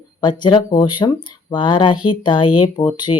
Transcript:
வஜ்ரகோஷம் வாராகி தாயே போற்றி.